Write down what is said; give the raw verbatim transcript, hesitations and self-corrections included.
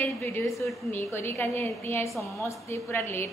Video shoot ନି କରି, କାଁଜେ ଏମିତି ସମସ୍ତେ ପୁରା ଲେଟ୍।